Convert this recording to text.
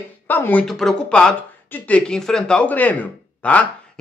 está muito preocupado de ter que enfrentar o Grêmio, tá?